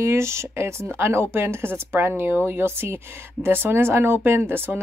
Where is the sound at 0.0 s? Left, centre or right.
Right.